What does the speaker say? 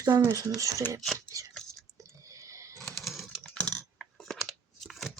Görmüyorsunuz şuraya.